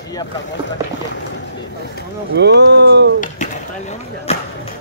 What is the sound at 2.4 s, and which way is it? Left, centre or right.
Speech, right.